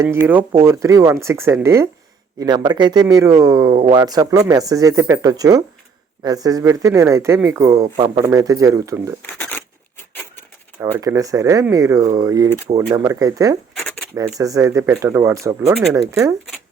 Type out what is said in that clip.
904316 అండి. ఈ నెంబర్కి అయితే మీరు వాట్సాప్లో మెసేజ్ అయితే పెట్టొచ్చు. మెసేజ్ పెడితే నేనైతే మీకు పంపడం అయితే జరుగుతుంది. ఎవరికైనా సరే మీరు ఈ ఫోన్ నెంబర్కి అయితే మెసేజ్ అయితే పెట్టండి వాట్సాప్లో, నేనైతే.